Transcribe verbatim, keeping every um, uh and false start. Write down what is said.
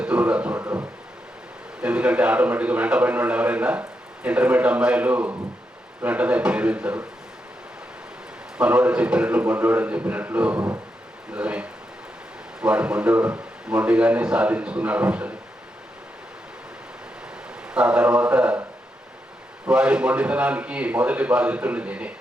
శత్రువుగా చూడడం. ఎందుకంటే ఆటోమేటిక్గా వెంటబడిన వాళ్ళు ఎవరైనా ఇంటర్మీడియట్ అమ్మాయిలు వెంటనే ప్రేమించరు. మనోడు చెప్పినట్లు, మొండోడు అని చెప్పినట్లు నిజమే, వాడు మొండోడు మొండిగానే సాధించుకున్నాడు ఉషని. ఆ తర్వాత వాడి మొండితనానికి మొదటి బాధితుడిని నేనే.